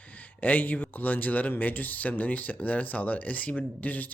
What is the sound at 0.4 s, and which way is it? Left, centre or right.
Speech, left.